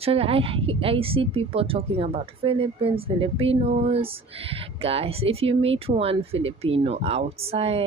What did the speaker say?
I see people talking about Philippines, Filipinos. Guys, if you meet one Filipino outside,